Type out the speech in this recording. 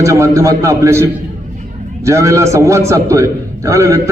माध्यमातून आपल्याशी ज्या वेळेला संवाद साधतोय त्यावेळेला व्यक्त.